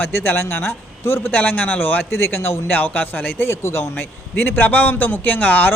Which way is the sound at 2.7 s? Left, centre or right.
Left.